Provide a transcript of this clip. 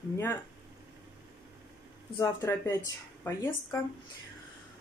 У меня завтра опять поездка.